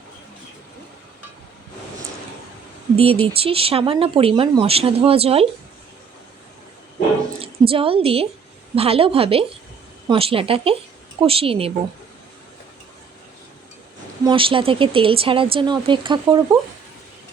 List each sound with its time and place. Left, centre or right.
3.0 s speech: right
7.4 s a woman's voice: right
14.3 s speech: centre